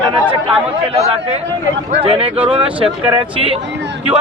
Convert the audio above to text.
कामं केलं जाते, जेणेकरून शेतकऱ्याची किंवा.